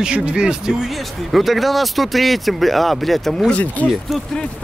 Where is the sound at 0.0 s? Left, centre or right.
Right.